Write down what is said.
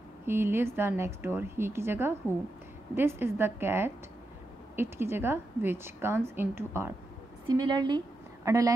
He lives the next door, he की जगह who. This is the cat, it की जगह which comes into our. Similarly underline.